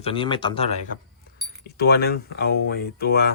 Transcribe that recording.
ตัวนี้ไม่ตันเท่าไหร่ครับ อีกตัวหนึ่งเอาไอ้ตัว